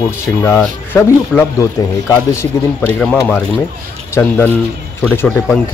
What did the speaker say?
श्रृंगार सभी उपलब्ध होते हैं। एकादशी के दिन परिक्रमा मार्ग में चंदन, छोटे छोटे पंखे।